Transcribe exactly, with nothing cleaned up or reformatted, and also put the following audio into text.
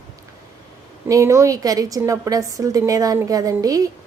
నేను ఈ కర్రీ చిన్నప్పుడు అస్సలు తినేదాన్ని కాదండి.